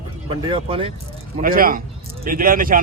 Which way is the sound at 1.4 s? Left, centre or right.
Right.